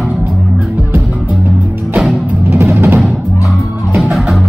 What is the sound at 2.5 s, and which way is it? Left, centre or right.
Music, right.